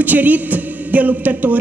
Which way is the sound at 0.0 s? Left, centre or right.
Right.